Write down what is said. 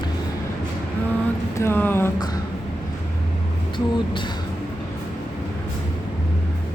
Так. Тут.